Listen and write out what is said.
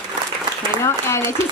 You know, and I just.